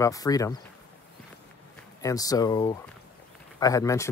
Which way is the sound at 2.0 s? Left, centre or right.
Centre.